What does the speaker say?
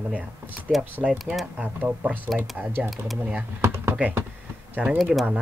Ya. Setiap slide-nya atau per slide aja teman-teman ya. Oke, caranya gimana?